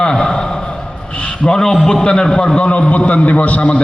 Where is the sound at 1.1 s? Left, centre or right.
Left.